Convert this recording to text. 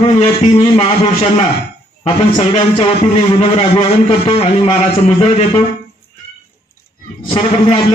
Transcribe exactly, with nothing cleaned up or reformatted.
या तिन्ही महापुरुषांना आपण सगळ्यांच्या वतीने विनम्र अभिवादन करतो आणि मानाचा मुजरा देतो. सर्वप्रथम आपल्या.